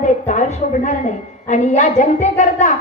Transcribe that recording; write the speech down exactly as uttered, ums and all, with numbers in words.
टाळ शोभणार नाही आणि या जनतेकरता.